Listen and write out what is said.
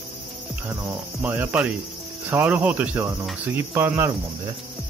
まあ、やっぱり触る方としては、スギッパーになるもんで。